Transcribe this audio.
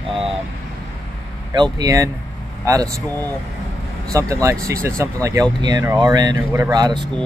LPN out of school, something like, she said something like LPN or RN or whatever out of school.